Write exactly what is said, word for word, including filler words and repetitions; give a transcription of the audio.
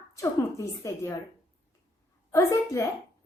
çok mutlu hissediyorum. Özetle.